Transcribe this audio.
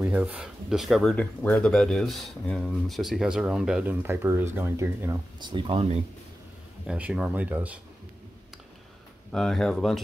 We have discovered where the bed is, and Sissy has her own bed, and Piper is going to, sleep on me, as she normally does. I have a bunch of